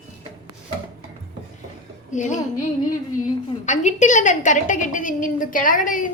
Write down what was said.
ಹೇಳಿ. ಹಂಗಿಟ್ಟಿಲ್ಲ, ನಾನು ಕರೆಕ್ಟಾಗಿ ಇಟ್ಟಿದ್ದೀನಿ. ನಿಂದು ಕೆಳಗಡೆ.